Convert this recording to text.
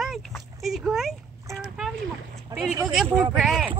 Is it good? I don't have any more. Baby, go get more bread.